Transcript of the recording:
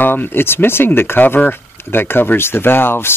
It's missing the cover that covers the valves.